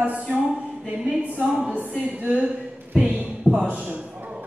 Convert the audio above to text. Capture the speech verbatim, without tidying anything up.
Des médecins de ces deux pays proches.